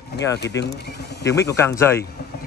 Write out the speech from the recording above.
Nghĩa là cái tiếng tiếng mic nó càng dày.